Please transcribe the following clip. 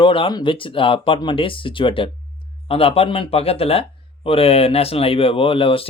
Road on which the apartment is situated. அந்த apartment பக்கத்தில் ஒரு நேஷ்னல் ஹைவேவோ இல்லை ஒரு